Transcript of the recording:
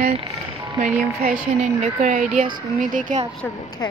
Maryam fashion and decor ideas. उम्मीद है कि आप सब लोग।